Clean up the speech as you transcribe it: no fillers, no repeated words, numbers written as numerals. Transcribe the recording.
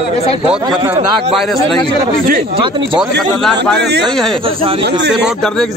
बहुत खतरनाक वायरस नहीं है, बहुत खतरनाक वायरस नहीं है, इससे बहुत डरने की।